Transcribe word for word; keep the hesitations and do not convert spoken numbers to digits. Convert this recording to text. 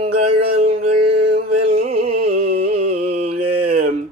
கழல்கள் வெல்க.